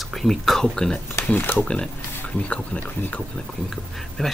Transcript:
Creamy coconut, creamy coconut, creamy coconut, creamy coconut, creamy coconut. Maybe I